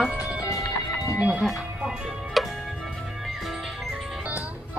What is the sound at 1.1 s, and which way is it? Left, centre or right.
Speech, centre.